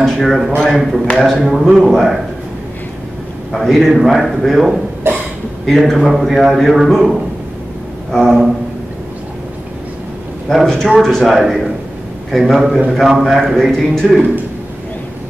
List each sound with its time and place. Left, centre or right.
0.0 s a man's voice: centre
1.4 s a man's voice: centre
3.5 s a man's voice: centre
5.1 s a sound: right
5.8 s a man's voice: centre
10.5 s a man's voice: centre